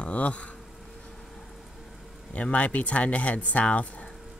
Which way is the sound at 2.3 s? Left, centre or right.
Left.